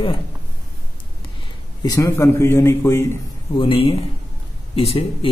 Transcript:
इसमें कंफ्यूजन ही कोई वो नहीं है, इसे।